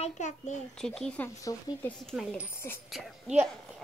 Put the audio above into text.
I got this. Chiquis and Sophie, this is my little sister. Yeah.